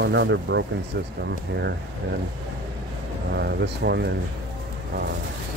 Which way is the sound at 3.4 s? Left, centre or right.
Right.